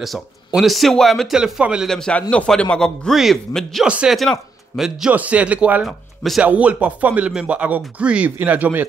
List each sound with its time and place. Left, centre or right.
0.5 s a man's voice: centre
1.9 s a man's voice: centre
3.8 s speech: centre
4.2 s a man's voice: centre
5.1 s speech: centre
5.9 s speech: centre
6.4 s speech: centre